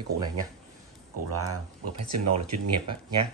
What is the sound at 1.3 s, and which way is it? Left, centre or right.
Speech, right.